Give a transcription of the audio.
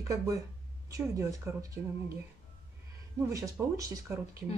И как бы, что их делать короткие на ноге? Ну, вы сейчас получитесь короткими.